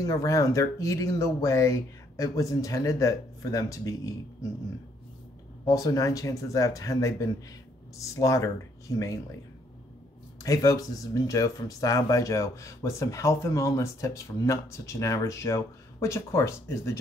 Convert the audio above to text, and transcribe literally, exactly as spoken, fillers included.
Around. They're eating the way it was intended that for them to be eaten. Also, nine chances out of ten, they've been slaughtered humanely. Hey folks, this has been Joe from Style by Joe with some health and wellness tips from Not Such an Average Joe, which of course is the